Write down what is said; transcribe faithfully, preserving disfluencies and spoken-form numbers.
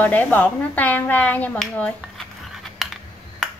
Để bột nó tan ra nha mọi người.